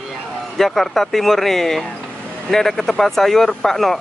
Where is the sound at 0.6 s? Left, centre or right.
Centre.